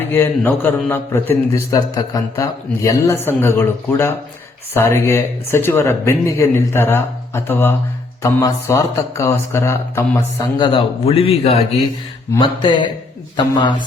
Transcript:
ಸಾರಿಗೆ ನೌಕರರನ್ನ ಪ್ರತಿನಿಧಿಸ್ತಾ ಇರ್ತಕ್ಕಂಥ ಎಲ್ಲ ಸಂಘಗಳು ಕೂಡ ಸಾರಿಗೆ ಸಚಿವರ ಬೆನ್ನಿಗೆ ನಿಲ್ತಾರ ಅಥವಾ ತಮ್ಮ ಸ್ವಾರ್ಥಕ್ಕೋಸ್ಕರ, ತಮ್ಮ ಸಂಘದ ಉಳಿವಿಗಾಗಿ ಮತ್ತೆ ತಮ್ಮ